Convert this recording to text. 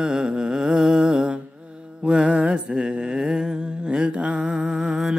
ወሥልጣነ።